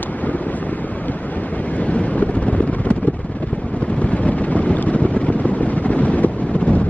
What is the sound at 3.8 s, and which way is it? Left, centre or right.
Vehicle, left.